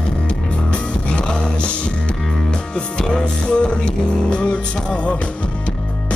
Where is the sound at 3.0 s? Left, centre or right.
Left.